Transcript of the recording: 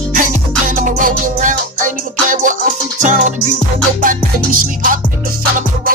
Ain't even playing, I'ma roll around. Ain't even playing, boy, I'm free town. If you don't know by now, you sleep. Hop in the front, I'ma roll.